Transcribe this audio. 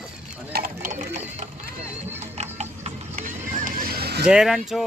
Jay Ranchhod.